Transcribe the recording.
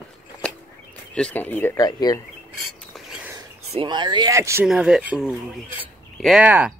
Just gonna eat it right here. See my reaction of it. Ooh. Yeah.